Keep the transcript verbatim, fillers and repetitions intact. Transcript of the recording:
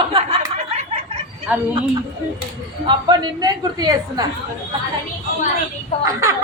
ఆ రూమ్ ఉంది. అబ్బా, నిన్నే గుర్తు చేస్తున్నా.